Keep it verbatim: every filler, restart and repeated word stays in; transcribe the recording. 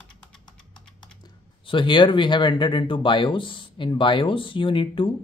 So here we have entered into BIOS. In BIOS, you need to